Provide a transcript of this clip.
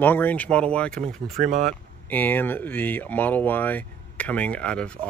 Long range Model Y coming from Fremont and the Model Y coming out of